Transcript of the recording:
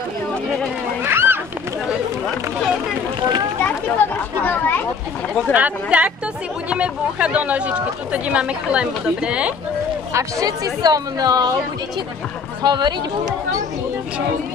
A takto si budeme búchať do nožičky. Tuto, kde máme klembu, dobre? A všetci so mnou budete hovoriť.